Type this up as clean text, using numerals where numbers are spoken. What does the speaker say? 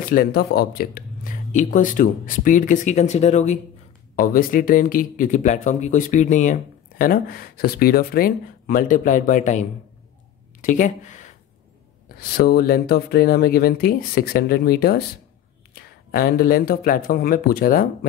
Length of object equals to speed किसकी consider होगी? Obviously train की, क्योंकि प्लेटफॉर्म की कोई स्पीड नहीं है, है ना। So speed of train multiplied by time, ठीक है। So length of train हमें गिवन थी 600 metres and length of platform हमें पूछा था।